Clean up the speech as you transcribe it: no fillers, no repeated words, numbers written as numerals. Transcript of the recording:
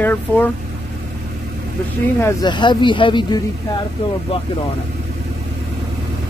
Cared for. Machine has a heavy, heavy duty Caterpillar bucket on it.